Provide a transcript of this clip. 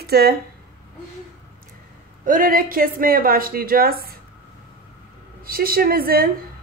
Örerek kesmeye başlayacağız. Şişimizin